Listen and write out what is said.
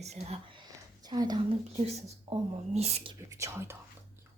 Mesela çaydanlığı bilirsiniz ama mis gibi bir çaydanlık.